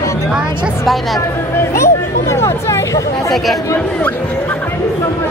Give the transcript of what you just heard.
Just buy that. Oh my God, sorry. That's okay.